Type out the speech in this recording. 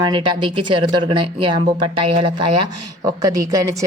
വേണ്ടിയിട്ട് അതിലേക്ക് ചേർത്ത് കൊടുക്കണേ. ഗ്രാമ്പു, പട്ട, ഏലക്കായ ഒക്കെ അതിലേക്ക് തന്നെ.